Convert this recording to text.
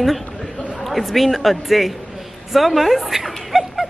It's been a day. Zomas.